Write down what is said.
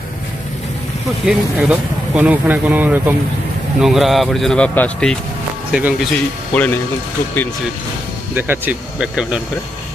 পুরো ক্লিন একদম, কোনো ওখানে কোনো রকম নোংরা আবর্জনা বা প্লাস্টিক সেরকম কিছুই পড়ে নেই, একদম পুরো ক্লিন। দেখাচ্ছি back camera on করে।